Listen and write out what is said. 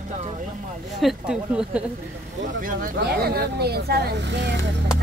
Ni saben qué es.